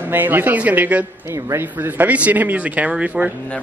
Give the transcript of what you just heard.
You think he's going to do good? Ain't ready for this. Have you seen him use the camera before? Never.